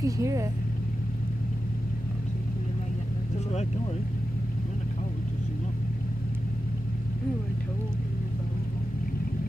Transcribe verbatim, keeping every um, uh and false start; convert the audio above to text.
You can hear it. It's all right, don't worry. We're in the car, we just enough.